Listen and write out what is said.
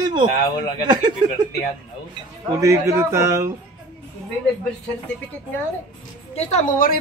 Mo. Tao lang ka nag-ibibirtihan. Uli ko na tao. May nag-birth certificate ngani. Kita mo, waray.